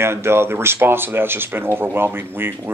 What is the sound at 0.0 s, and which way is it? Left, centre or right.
Speech, right.